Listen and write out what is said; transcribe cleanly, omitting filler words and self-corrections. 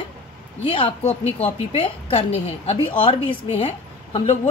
ये आपको अपनी कॉपी पे करने हैं। अभी और भी इसमें है, हम लोग वो।